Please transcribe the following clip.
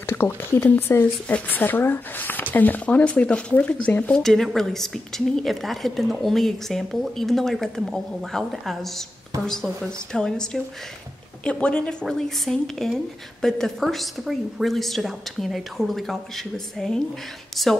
Cadences, etc. And honestly, the fourth example didn't really speak to me. If that had been the only example, even though I read them all aloud as Ursla was telling us to, it wouldn't have really sank in, but the first three really stood out to me and I totally got what she was saying. So